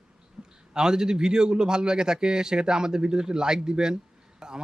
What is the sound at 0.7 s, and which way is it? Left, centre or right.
A man's voice, right.